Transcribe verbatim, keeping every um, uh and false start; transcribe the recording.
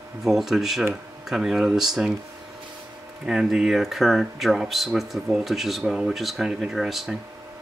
Voltage uh, coming out of this thing, and the uh, current drops with the voltage as well, which is kind of interesting.